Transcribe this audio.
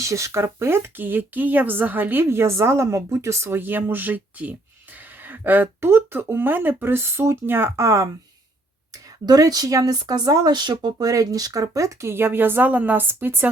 Шкарпетки, які я взагалі в'язала, мабуть, у своєму житті. Тут у мене присутня. До речі, я не сказала, що попередні шкарпетки я в'язала на спицях.